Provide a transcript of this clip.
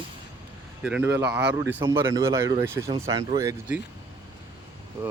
ఇది 2006 December, 2007 registration, Santro XG.